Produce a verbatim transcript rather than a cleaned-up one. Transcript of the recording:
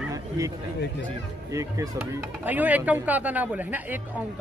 एक है, एक के सभी। अयो एक ओंकार दा नाम बोले है ना, एक ओंकार।